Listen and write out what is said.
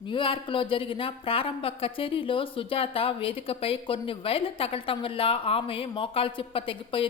న్యూయార్క్లో జరిగిన ప్రారంభ కచేరీలో సుజాత వేదికపై కొన్ని వైర్లు తగలటం వల్ల ఆమె మోకాలు చిప్ప తెగిపోయింది.